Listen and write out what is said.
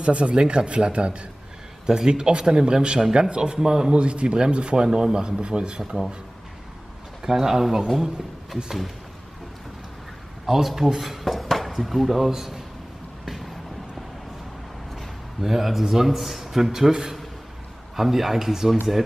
Dass das Lenkrad flattert. Das liegt oft an den Bremsscheiben. Ganz oft mal muss ich die Bremse vorher neu machen, bevor ich es verkaufe. Keine Ahnung warum. Ist so. Auspuff sieht gut aus. Ne, also sonst für den TÜV haben die eigentlich so ein selten.